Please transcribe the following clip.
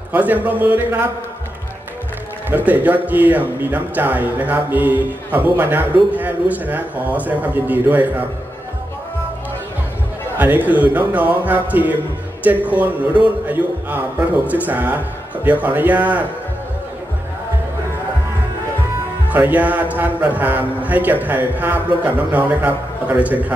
ขอเสียงปรบมือด้วยครับ นักเตะยอดเยี่ยมมีน้ำใจนะครับมีความมุ่งมั่นรู้แพ้รู้ชนะขอแสดงความยินดีด้วยครับ อันนี้คือน้องๆครับทีม7คนรุ่นอายุประถมศึกษาเดี๋ยวขออนุญาต ท่านประธานให้เกียรติถ่ายภาพร่วมกับน้องๆนะครับขอเชิญครับ